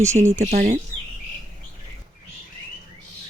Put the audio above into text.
মিশিয়ে নিতে পারেন।